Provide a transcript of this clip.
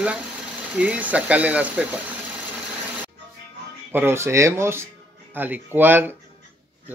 Y sacarle las pepas. Procedemos a licuar.